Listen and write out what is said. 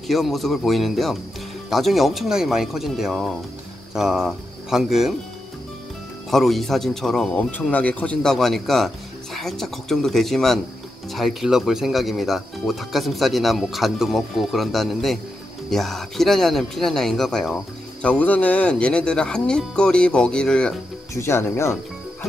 귀여운 모습을 보이는데요. 나중에 엄청나게 많이 커진대요. 자, 방금 바로 이 사진처럼 엄청나게 커진다고 하니까 살짝 걱정도 되지만 잘 길러볼 생각입니다. 뭐 닭가슴살이나 뭐 간도 먹고 그런다는데, 야, 피라냐는 피라냐인가 봐요. 자, 우선은 얘네들은 한입거리 먹이를 주지 않으면